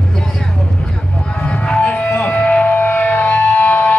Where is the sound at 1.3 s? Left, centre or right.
Left.